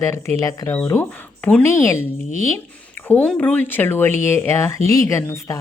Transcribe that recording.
ತಿಲಕ್ರವರು ಪುಣೆಯಲ್ಲಿ home rule ಚಳುವಳಿಯ ಲೀಗನ್ನು.